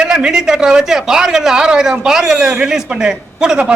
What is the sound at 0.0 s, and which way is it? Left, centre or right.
A man's voice, centre.